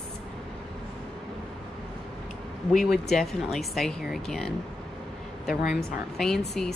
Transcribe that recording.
We would definitely stay here again. The rooms aren't fancy.